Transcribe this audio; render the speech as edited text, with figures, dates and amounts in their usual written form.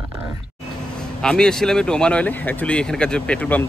আমি এসেছিলাম একটু ওমান অয়েলে। অ্যাকচুয়ালি এখানকার যে পেট্রোল পাম্প।